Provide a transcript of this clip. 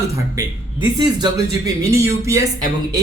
থাকবে। This is WGP mini UPS এবং এই